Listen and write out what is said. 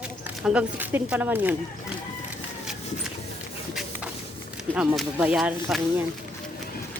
Hanggang 16 pa naman yun. Ah, mababayaran pa rin yan.